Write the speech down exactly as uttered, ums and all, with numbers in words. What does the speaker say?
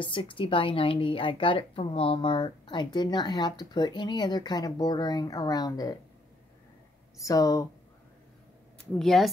sixty by ninety. I got it from Walmart. I did not have to put any other kind of bordering around it. So, yes.